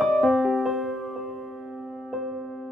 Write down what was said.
(no speech)